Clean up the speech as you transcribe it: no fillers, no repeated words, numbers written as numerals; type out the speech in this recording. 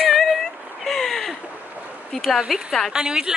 תתלהבי קצת. אני מתלהבת.